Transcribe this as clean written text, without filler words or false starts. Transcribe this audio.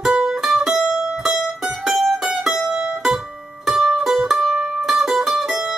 (no speech)